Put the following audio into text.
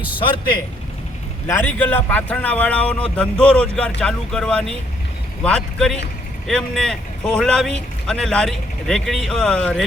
શરતે લારી ગલ્લા પાથરણાવાળાઓનો ધંધો રોજગાર ચાલુ કરવાની વાત કરી, એમને ફોહલાવી અને લારી રેકડી.